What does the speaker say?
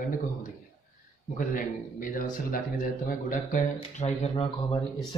කොහොමද කියලා. මොකද දැන් මේ දවස්වල දකින දේ තමයි ගොඩක් අය try කරනවා කොහොම හරි.